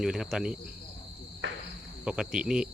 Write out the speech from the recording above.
อยู่นะครับตอนนี้ ปกตินี่